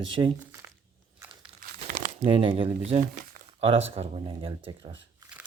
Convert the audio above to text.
Şey neyle geldi bize? Aras kargoyla geldi tekrar.